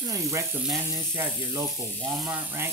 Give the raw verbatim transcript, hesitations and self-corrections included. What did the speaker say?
Definitely recommend this at your local Walmart, right?